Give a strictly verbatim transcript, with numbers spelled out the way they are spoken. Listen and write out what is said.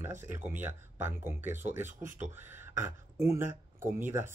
Él comía pan con queso, es justo a una comida.